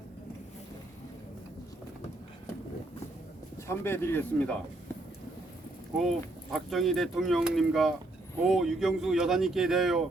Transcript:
참배드리겠습니다. 고 박정희 대통령님과 고 육영수 여사님께 대하여.